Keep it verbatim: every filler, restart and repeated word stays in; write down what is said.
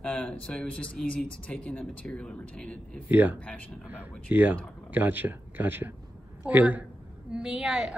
Uh, so it was just easy to take in that material and retain it if Yeah. you're passionate about what you Yeah. talk about. Gotcha. Gotcha. For Haley? me, I.